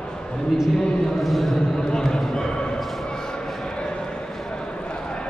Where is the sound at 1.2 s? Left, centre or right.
Centre.